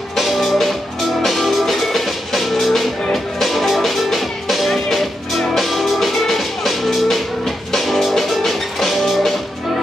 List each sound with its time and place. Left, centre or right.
0.1 s music: centre